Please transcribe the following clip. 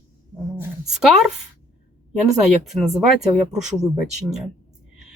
Скарф. Я не знаю, як це називається, я прошу вибачення.